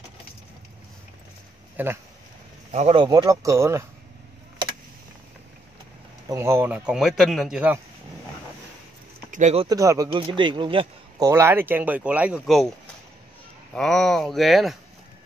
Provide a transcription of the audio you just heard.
Đây nè. Nó có đồ mốt lóc cửa nè. Đồng hồ nè, còn mới tinh anh chị thấy không? Đây có tích hợp và gương chỉnh điện luôn nhé. Cổ lái thì trang bị cổ lái gật gù. Đó, ghế nè.